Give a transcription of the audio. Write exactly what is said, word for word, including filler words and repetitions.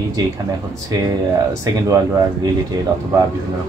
যেখানে হচ্ছে second world war related অথবা বিভিন্ন।